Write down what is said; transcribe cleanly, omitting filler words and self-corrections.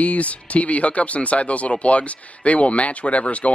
These TV hookups inside those little plugs, they will match whatever's going